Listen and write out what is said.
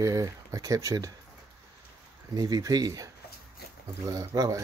Where I captured an EVP of the Rava.